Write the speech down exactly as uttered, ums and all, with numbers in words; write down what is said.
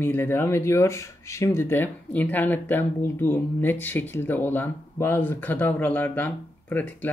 Ile devam ediyor. Şimdi de internetten bulduğum net şekilde olan bazı kadavralardan pratikler.